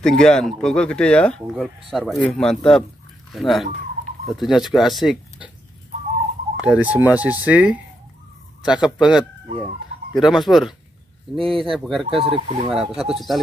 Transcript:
Tinggian, bonggol gede ya. Bonggol besar, Pak. Wih, mantap. Nah, batunya juga asik. Dari semua sisi cakep banget. Iya. Piro, Mas Pur? Ini saya buka harga 1.500, 1.500.000.